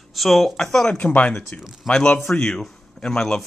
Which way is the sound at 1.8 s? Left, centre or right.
Centre.